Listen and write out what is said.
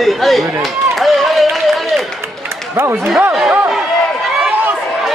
Allez, allez, allez, allez, allez. Va, Rosie, va, va.